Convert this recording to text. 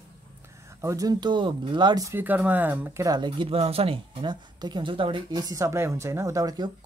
अब जुन त्यो लाउड स्पिकरमा केटाहरूले गीत बजाउँछ नि, होइन, त्यो के हुन्छ, उताबाट एसी सप्लाई हुन्छ, होइन, उताबाट के हो?